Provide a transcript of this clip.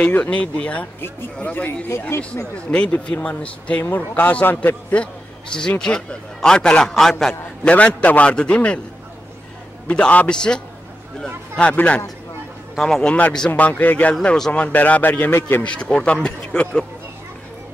Neydi ya? Teknik müdürüydü. Teknik müdürü. Neydi firmanın ismi? Teymur Gaziantep'ti. Sizinki? Arpel ha, Arpel. Levent de vardı değil mi? Bir de abisi? Bülent. Ha, Bülent. Tamam, onlar bizim bankaya geldiler. O zaman beraber yemek yemiştik. Oradan biliyorum.